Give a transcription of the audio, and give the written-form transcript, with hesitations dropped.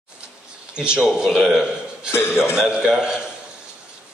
Iets over VDL Nedcar.